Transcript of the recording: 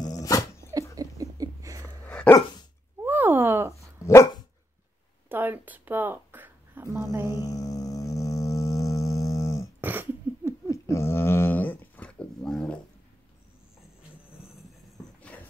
What? Don't bark at Mummy.